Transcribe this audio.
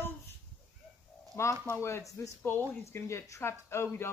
Mark my words, this ball, he's going to get trapped LBW.